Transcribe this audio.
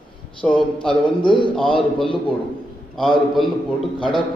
So அது வந்து 6 பல்லு போடும். 6 பல்லு போட்டு கடை.